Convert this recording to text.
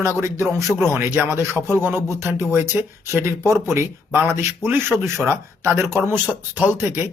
নাগরিকদের অংশগ্রহণে যে আমাদের সফল গণঅভ্যুত্থানটি হয়েছে, সেটির পরপরই বাংলাদেশ পুলিশ সদস্যরা তাদের কর্মস্থল থেকে।